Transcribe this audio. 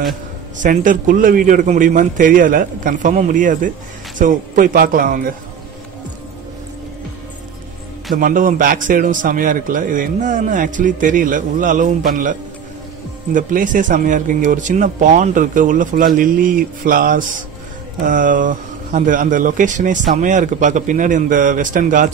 சென்டருக்குள்ளே video எடுக்க முடியுமான்னு தெரியலை, கன்ஃபார்மாக முடியாது. ஸோ போய் பார்க்கலாம் வாங்க. இந்த மண்டபம் பேக் சைடும் செமையாக இருக்குல்ல. இது என்னன்னு ஆக்சுவலி தெரியல, உள்ள அளவும் பண்ணல. இந்த பிளேஸே செமையாக இருக்குது. இங்கே ஒரு சின்ன பாண்ட் இருக்குது, உள்ளே ஃபுல்லாக லில்லி ஃப்ளவர்ஸ். அந்த லொக்கேஷனே செமையாக இருக்குது பார்க்க. பின்னாடி அந்த வெஸ்டர்ன் காட்ஸ்.